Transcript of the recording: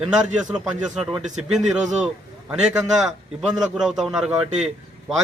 ఎన్ఆర్జీఎస్లో పనిచేస్తున్నటువంటి సిబ్బంది ఈరోజు అనేకంగా ఇబ్బందులకు గురవుతూ ఉన్నారు. కాబట్టి వారి